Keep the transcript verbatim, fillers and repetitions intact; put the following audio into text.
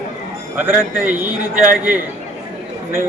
ಅದರಂತೆ ಈ ರೀತಿಯಾಗಿ. ನೀವು.